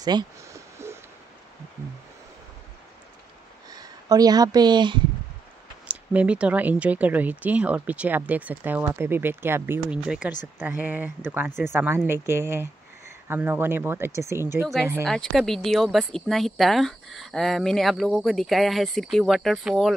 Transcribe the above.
से। और यहाँ पे मैं भी थोड़ा एंजॉय कर रही थी और पीछे आप देख सकते हैं, वहाँ पे भी बैठ के आप व्यू एंजॉय कर सकता है। दुकान से सामान लेके हम लोगों ने बहुत अच्छे से एंजॉय किया है। आज का वीडियो बस इतना ही था। मैंने आप लोगों को दिखाया है सिरकी वाटरफॉल।